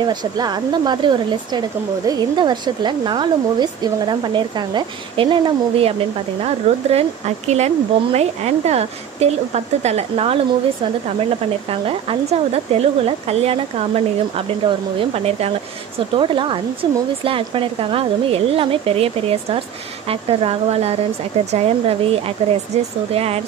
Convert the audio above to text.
வருஷத்தில் அந்த மாதிரி ஒரு லிஸ்ட் எடுக்கும்போது இந்த வருஷத்தில் 4 மூவிஸ் இவங்க தான் பண்ணியிருக்காங்க. என்னென்ன மூவி அப்படின்னு பார்த்தீங்கன்னா ருத்ரன், அகிலன், பொம்மை அண்ட் 10 தலை 4 மூவிஸ் வந்து தமிழில் பண்ணியிருக்காங்க. அஞ்சாவதாக தெலுங்குல கல்யாண காமனியும் அப்படின்ற ஒரு மூவியும் பண்ணியிருக்காங்க. ஸோ டோட்டலாக 5 மூவிஸில் ஆக்ட் பண்ணியிருக்காங்க. அதுவுமே எல்லாமே பெரிய பெரிய stars. Actor Raghava Lawrence, actor Jayam Ravi, actor S J Suryah and